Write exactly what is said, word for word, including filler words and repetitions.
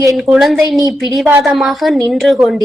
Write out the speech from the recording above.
என் குழந்தை, நீ பிடிவாதமாக நின்று கொண்டிருக்கிறாய்.